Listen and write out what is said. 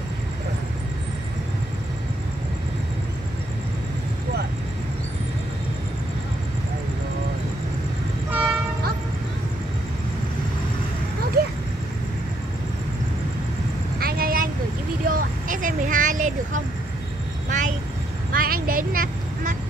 Anh ơi, anh gửi cái video SM12 lên được không? Mai anh đến.